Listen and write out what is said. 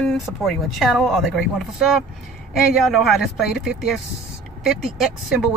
Supporting my channel, all that great, wonderful stuff. And y'all know how to display the 50x symbol.